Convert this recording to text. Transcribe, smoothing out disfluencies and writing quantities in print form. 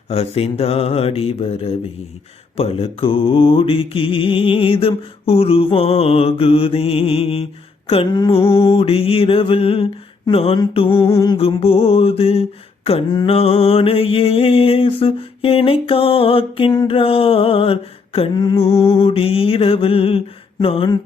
அசைந்தாடி வரவே பல கோடி கீதம் உருவாகுதே. கண்மூடி இரவில் நான் தூங்கும் போது கண்ணான இயேசு என்னை காக்கின்றார். கண்மூடி இரவில் நான்.